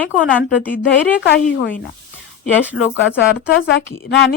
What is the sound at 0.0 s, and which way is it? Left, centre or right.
Speech, centre.